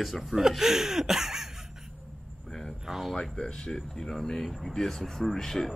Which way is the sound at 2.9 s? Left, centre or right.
Centre.